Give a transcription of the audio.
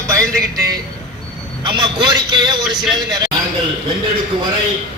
பயந்துகிட்டு நம்ம கோரிக்கையை ஒரு சிலது நாங்கள் வென்றெடுக்கும் வரை.